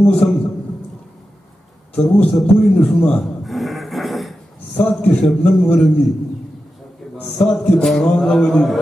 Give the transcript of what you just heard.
اوسم، تر اوسه پوه نه شومه، سات کې شبنم وروي، سات کې باران راولي.